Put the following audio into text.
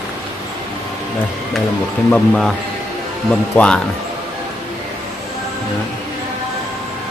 Đây là một cái mâm quà này. Đó.